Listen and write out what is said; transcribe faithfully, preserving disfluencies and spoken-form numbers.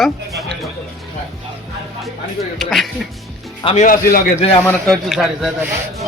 আমিও আছি লগে, যে আমার একটা একটু সারি।